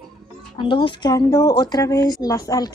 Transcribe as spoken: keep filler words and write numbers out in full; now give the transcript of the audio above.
Ando buscando otra vez las